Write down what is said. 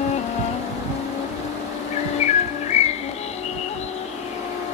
(no speech)